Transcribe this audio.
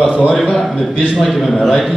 Αθόρυβα, με πείσμα και με μεράκι.